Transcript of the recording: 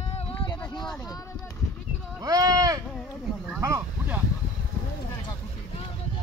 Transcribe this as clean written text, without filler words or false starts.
ओए। हेलो, उठ जा।